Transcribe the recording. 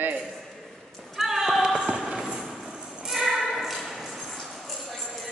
Tunnels.